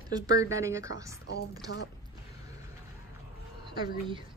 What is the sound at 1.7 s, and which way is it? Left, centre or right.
Speech, left.